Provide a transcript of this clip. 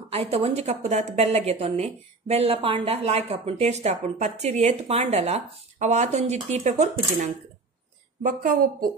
ಆಯ್ತ ಒಂಜಿ ಕಪ್ಪುದಾತ್ ಬೆಲ್ಲಗೆ ತೊನ್ನೆ. ಬೆಲ್ಲ ಪಾಂಡ ಲಾಯ್ಕ್ ಆಪುಂಡು, ಟೇಸ್ಟ್ ಆಪುಂಡು. ಪಚ್ಚಿರಿ ಏತ್ ಪಾಂಡಲ ಅವು ಆತೊಂಜಿ ತೀಪೆ ಕೊರ್ಪುಜಿ ನಂಕ್. ಬೊಕ್ಕ ಉಪ್ಪು.